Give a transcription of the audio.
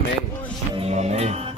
Mann, ey.